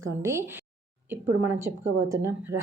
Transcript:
ఇప్పుడు మనం చెప్పుకోబోతున్నాం.